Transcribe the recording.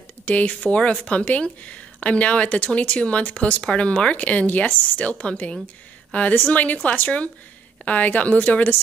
Day 4 of pumping. I'm now at the 22-month postpartum mark, and yes, still pumping. This is my new classroom. I got moved over the